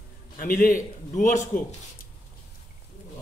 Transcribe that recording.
हामीले डुवर्सको।